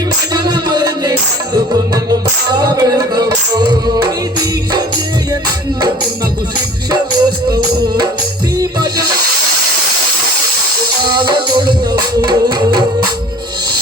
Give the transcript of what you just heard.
భజన మరిచినందుకు నన్ను బాధ పెడతావు. నీ దీక్ష చేయనందుకు నాకు శిక్ష వేస్తావు. నీ భజన బాధ కొడతావు.